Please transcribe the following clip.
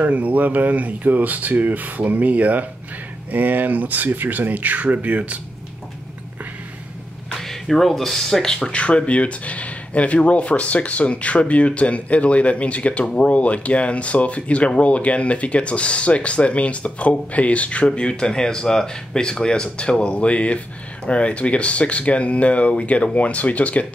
Turn 11, he goes to Flamia, and let's see if there's any tributes. He rolled a 6 for tribute, and if you roll for a 6 in tribute in Italy, that means you get to roll again. So if he's going to roll again, and if he gets a 6, that means the Pope pays tribute and has basically has Attila leave. All right, do we get a 6 again? No, we get a 1, so we just get